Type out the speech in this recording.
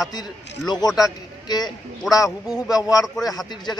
হাতির লোগোটাকে ওরা হুবহু ব্যবহার করে হাতির জায়গায়।